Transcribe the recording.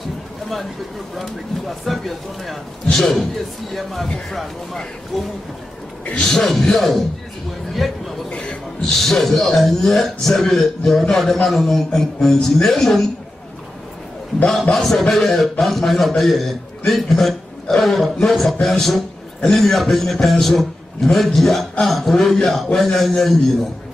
Ɛma ne bɛduru kora panyin so asɛdeɛ so no a. Yɛsi yɛ ma akɔfra nneɛma a wɔwu. Gye sɛ wɔanwie adwuma a wɔsɔ yɛ ma no. Ɛnyɛ sɛbi deɛ ɔne ɔde ma no no nko nti, na mmom baafo ɔbɛyɛ Bantama hene ɔbɛyɛ ne dwuma ɛwɔ ne ɔfa pɛn so ne nua panyin pɛn so dwumadie a ɔwɔ yi a wɔanya nya nwie no.